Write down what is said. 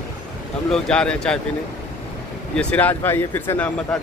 हम लोग जा रहे हैं चाय पीने। ये सिराज भाई, ये फिर से नाम बता।